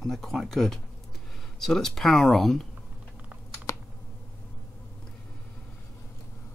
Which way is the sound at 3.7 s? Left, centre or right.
Left.